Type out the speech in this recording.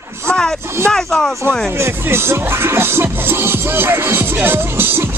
My nice arm swing.